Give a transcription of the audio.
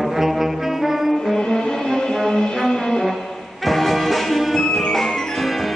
(no speech)